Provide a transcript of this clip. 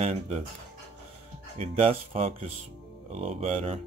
That it does focus a little better.